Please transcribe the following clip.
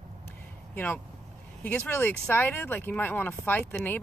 You know, he gets really excited, like he might want to fight the neighbor.